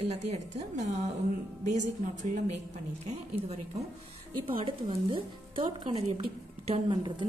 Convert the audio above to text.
எல்லாத்தையும் எடுத்து நான் பேசிக் நாட் ஃபுல்லாக மேக் பண்ணியிருக்கேன் இது வரைக்கும். இப்போ அடுத்து வந்து தேர்ட் கார்னர் எப்படி டேர்ன் பண்ணுறதுன்னு.